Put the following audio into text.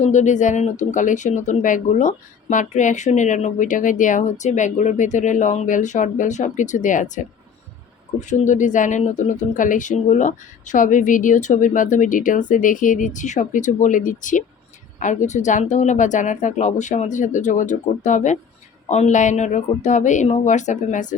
সুন্দর ডিজাইনের নতুন কালেকশন, নতুন ব্যাগগুলো মাত্র 199 টাকায় দেওয়া হচ্ছে। ব্যাগগুলোর ভেতরে long bell, short bell সব কিছু দেওয়া আছে। খুব সুন্দর ডিজাইনের নতুন নতুন কালেকশনগুলো সবই ভিডিও ছবির মাধ্যমে ডিটেলসে দেখিয়ে দিচ্ছি, সব কিছু বলে দিচ্ছি। আর কিছু জানতে হলে বা জানার থাকলে অবশ্যই আমাদের সাথে যোগাযোগ করতে হবে, অনলাইন অর্ডার করতে হবে, ইমো হোয়াটসঅ্যাপে মেসেজ।